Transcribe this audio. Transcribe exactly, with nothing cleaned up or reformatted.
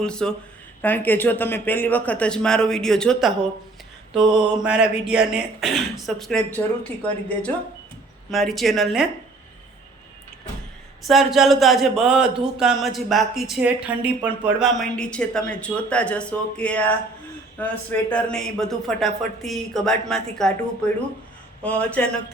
ભૂલશો, કારણ કે જો તમે પહેલી વખત જ મારો વિડીયો જોતા હો તો મારા વિડીયાને સબસ્ક્રાઈબ જરૂરથી કરી દેજો, મારી ચેનલને. સારું, ચાલો, તો આજે બધું કામ હજી બાકી છે. ઠંડી પણ પડવા માંડી છે. તમે જોતા જ હશો કે આ સ્વેટરને એ બધું ફટાફટથી કબાટમાંથી કાઢવું પડ્યું અચાનક.